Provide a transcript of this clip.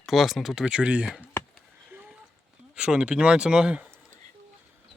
Класно тут вечоріє. Що, не піднімаються ноги?